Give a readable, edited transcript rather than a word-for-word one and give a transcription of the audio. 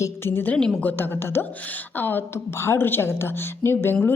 ತಿಂದಿದ್ರೆ ನಿಮ್ಗೆ ಗೊತ್ತಾಗುತ್ತೆ ಅದು ಭಾಳ ರುಚಿ ಆಗುತ್ತೆ. ನೀವು ಬೆಂಗ್ಳೂರು.